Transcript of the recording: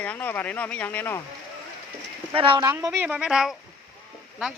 หยังน้อบาดนี้น้อ มีหยังแน่น้อ แม่เฒ่าหนังบ่มีบ่แม่เฒ่า หนัง